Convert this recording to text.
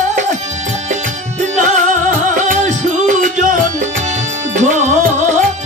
না সুজন গো।